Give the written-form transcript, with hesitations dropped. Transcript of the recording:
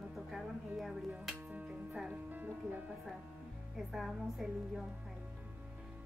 Tocaron, ella abrió sin pensar lo que iba a pasar. Estábamos él y yo ahí.